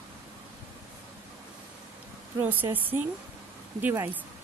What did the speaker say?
Processing device.